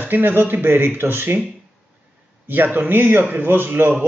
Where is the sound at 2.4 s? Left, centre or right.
Right.